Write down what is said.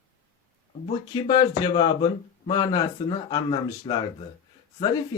Bu kibar cevabın manasını anlamışlardı. Zarif.